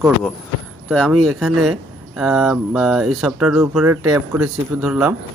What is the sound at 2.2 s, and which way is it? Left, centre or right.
Speech, centre.